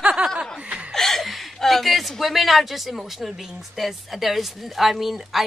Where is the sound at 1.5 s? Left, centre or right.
Centre.